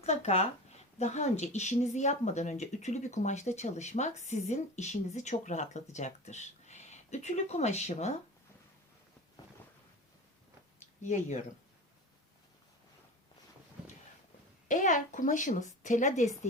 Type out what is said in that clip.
Mutlaka daha önce işinizi yapmadan önce ütülü bir kumaşta çalışmak sizin işinizi çok rahatlatacaktır. Ütülü kumaşımı yayıyorum. Eğer kumaşınız tela desteği